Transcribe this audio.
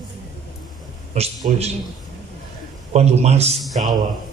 Mas depois, quando o mar se cala,